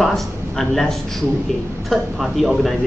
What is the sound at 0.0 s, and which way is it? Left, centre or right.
A man's voice, centre.